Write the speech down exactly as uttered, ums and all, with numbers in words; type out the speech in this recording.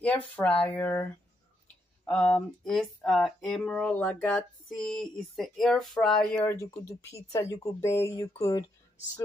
Air fryer. Um, it's uh, Emeril Lagasse. It's an air fryer. You could do pizza, you could bake, you could slow.